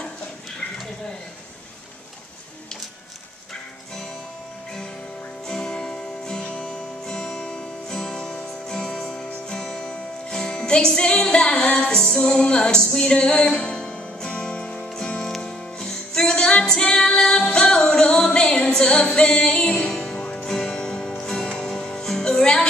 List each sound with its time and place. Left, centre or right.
5.5 s music: centre
15.2 s music: centre